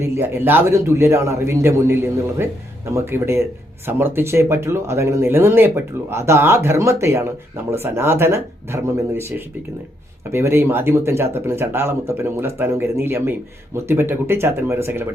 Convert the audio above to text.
ഇല്ല, എല്ലാവരും തുല്യരാണ് അറിവിന്റെ മുന്നിൽ എന്നുള്ളത് നമുക്കിവിടെ സമർത്ഥിച്ചേ പറ്റുള്ളൂ. അതങ്ങനെ നിലനിന്നേ പറ്റുള്ളൂ. അത് ആ ധർമ്മത്തെയാണ് നമ്മൾ സനാതന ധർമ്മം എന്ന് വിശേഷിപ്പിക്കുന്നത്. അപ്പോൾ ഇവരെയും ആദിമുത്തൻ ചാത്തപ്പനും ചണ്ടാള മുത്തപ്പനും മൂലസ്ഥാനവും കരുനീലി അമ്മയും മുത്തിപ്പറ്റ കുട്ടിച്ചാത്തന്മാരും സകല.